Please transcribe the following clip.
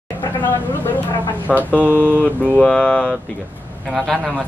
Perkenalan dulu baru harapannya. 1, 2, 3. Perkenalkan, nama